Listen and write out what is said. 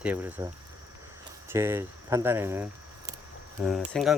그래서 제 판단에는 생강.